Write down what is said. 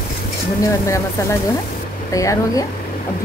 भुनने बाद मेरा मसाला जो है तैयार हो गया। अब।